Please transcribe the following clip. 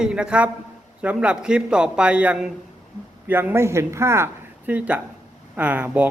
นะครับสำหรับคลิปต่อไปยังไม่เห็นภาพที่จะ บอก